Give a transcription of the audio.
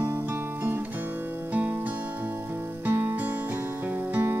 (no speech)